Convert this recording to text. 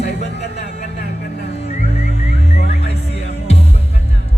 ใส่เบิ่งกันหนากันหนากันหนา ขอไอเสียหอมเบิ่งกันหนา